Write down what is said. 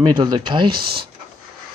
Middle of the case.